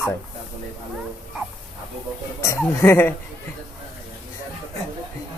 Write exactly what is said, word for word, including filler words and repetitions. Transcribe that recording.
চাই।